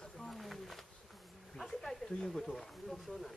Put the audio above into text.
ということは。